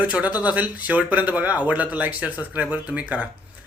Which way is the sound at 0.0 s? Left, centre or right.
Right.